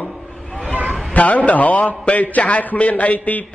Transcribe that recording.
ថើងទៅរកពេលចាស់ហើយគ្មានអីទី។